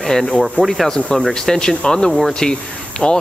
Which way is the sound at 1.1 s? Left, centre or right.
Centre.